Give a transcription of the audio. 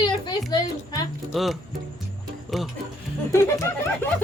Your face, ha? Oh.